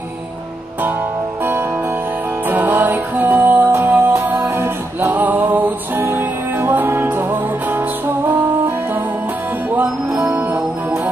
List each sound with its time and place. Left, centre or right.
2.5 s music: right